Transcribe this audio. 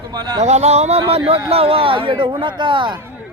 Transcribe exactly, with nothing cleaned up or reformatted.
बघा, लावा मामा, नोट लावा, येड होऊ नका.